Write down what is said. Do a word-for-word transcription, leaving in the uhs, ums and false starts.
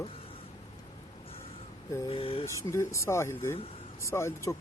Ee, şimdi sahildeyim. Sahilde çok